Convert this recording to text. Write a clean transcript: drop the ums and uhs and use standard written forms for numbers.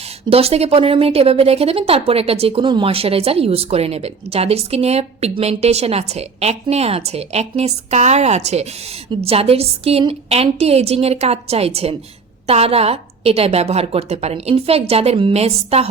10 থেকে 15 মিনিট এভাবে রেখে দেবেন, তারপর একটা যে কোনো ময়শ্চারাইজার ইউজ করে নেবেন। যাদের স্কিনে পিগমেন্টেশন আছে, অ্যাকনে আছে, অ্যাকনে স্কার আছে, যাদের স্কিন অ্যান্টি এজিংয়ের কাজ চাইছেন, তারা এটা ব্যবহার করতে পারেন। ইনফ্যাক্ট যাদের মেস্তা